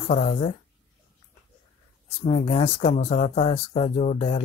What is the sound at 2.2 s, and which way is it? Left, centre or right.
Speech, left.